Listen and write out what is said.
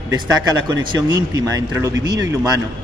Destaca la conexión íntima entre lo divino y lo humano.